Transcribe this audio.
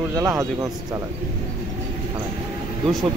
জেলা হাজীগঞ্জ থানায় 200।